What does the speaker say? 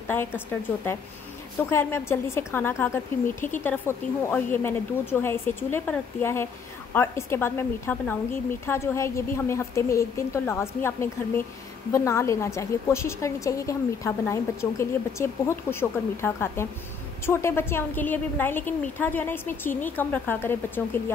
है कस्टर्ड जो होता है। तो खैर मैं अब जल्दी से खाना खाकर फिर मीठे की तरफ होती हूँ। और ये मैंने दूध जो है इसे चूल्हे पर रख दिया है और इसके बाद मैं मीठा बनाऊँगी। मीठा जो है ये भी हमें हफ़्ते में एक दिन तो लाजमी अपने घर में बना लेना चाहिए। कोशिश करनी चाहिए कि हम मीठा बनाएं बच्चों के लिए। बच्चे बहुत खुश होकर मीठा खाते हैं, छोटे बच्चे हैं उनके लिए भी बनाएं, लेकिन मीठा जो है ना इसमें चीनी कम रखा करें बच्चों के लिए।